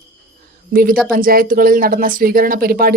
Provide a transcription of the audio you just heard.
വിവിധ പഞ്ചായത്തുകളിൽ നടന്ന സ്വീകരണ പരിപാടി.